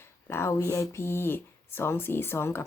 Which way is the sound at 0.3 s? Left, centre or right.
Left.